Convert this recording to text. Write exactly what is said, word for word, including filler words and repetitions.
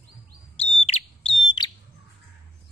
(no speech)